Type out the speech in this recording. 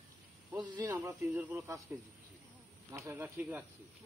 প্রতিদিন আমরা তিনজন কোনো কাজ করে দিচ্ছি, নার্সারিটা ঠিক রাখছি।